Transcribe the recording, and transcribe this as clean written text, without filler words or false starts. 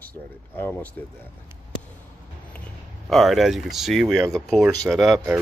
Thread it. I almost did that. All right, as you can see, we have the puller set up.